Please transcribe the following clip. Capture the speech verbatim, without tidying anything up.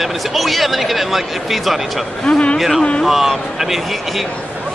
And say, oh yeah, and then he can, and like it feeds on each other. Mm-hmm, you know, mm-hmm. Um, I mean, he he.